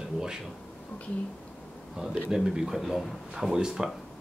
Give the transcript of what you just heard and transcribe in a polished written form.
Wash. Okay. That may be quite long. How about this part?